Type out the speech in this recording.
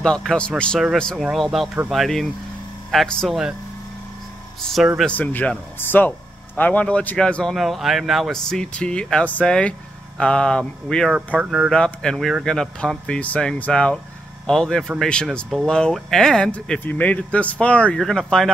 About customer service, and we're all about providing excellent service in general. So I wanted to let you guys all know I am now with CTSA. We are partnered up and we are going to pump these things out. All the information is below. And if you made it this far, you're going to find out.